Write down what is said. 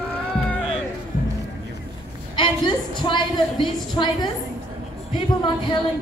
And these traders, people like Helen.